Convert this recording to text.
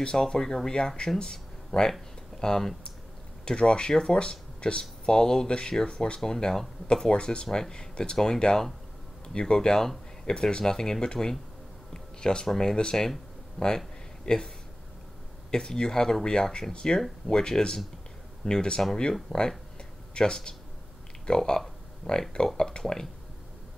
You solve for your reactions, right? To draw shear force, just follow the shear force going down, the forces, right? If it's going down, you go down. If there's nothing in between, just remain the same, right? If you have a reaction here, which is new to some of you, right? Just go up, right? Go up 20.